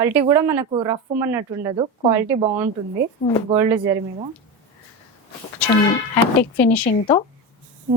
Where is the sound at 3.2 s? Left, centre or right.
Left.